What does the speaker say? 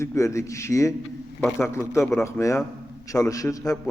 Verdiği kişiyi bataklıkta bırakmaya çalışır. Hep.